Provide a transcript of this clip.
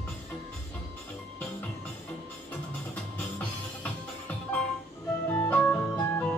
(no speech)